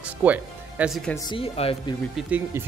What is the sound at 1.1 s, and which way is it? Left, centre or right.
Speech, centre.